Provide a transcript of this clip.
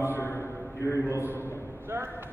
Officer Gary Wilson. Sir.